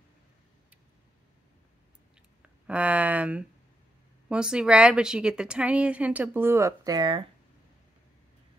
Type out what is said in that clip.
Mostly red, but you get the tiniest hint of blue up there.